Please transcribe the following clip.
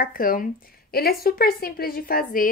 Macacão. Ele é super simples de fazer.